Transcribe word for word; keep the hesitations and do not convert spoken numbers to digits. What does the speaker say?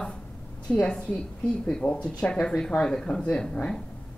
T S P people to check every car that comes in, right?